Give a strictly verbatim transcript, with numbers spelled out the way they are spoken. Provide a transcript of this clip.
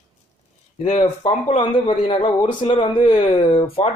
இது பம்பில் வந்து பார்த்தீங்கன்னாக்கா ஒரு சிலர் வந்து ஃபார்ட்டி.